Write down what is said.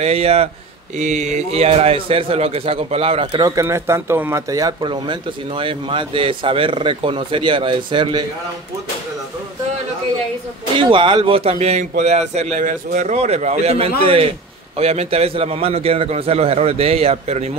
Ella y agradecérselo aunque sea con palabras. Creo que no es tanto material por el momento, sino es más de saber reconocer y agradecerle. Todo lo que ella hizo por Igual vos también podés hacerle ver sus errores, ¿verdad? Obviamente a veces la mamá no quiere reconocer los errores de ella, pero ni modo.